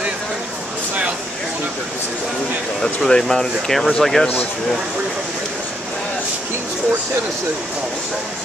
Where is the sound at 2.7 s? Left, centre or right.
Centre.